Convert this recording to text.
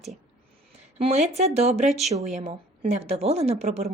Ми це добре чуємо, невдоволено пробурмотів.